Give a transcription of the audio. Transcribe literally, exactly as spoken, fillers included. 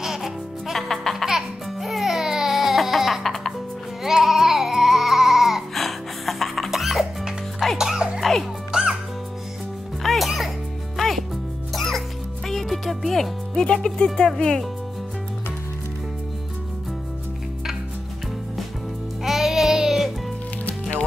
Ay, ay, ay, ay. Ay, tú estás bien. Mira que tú estás bien.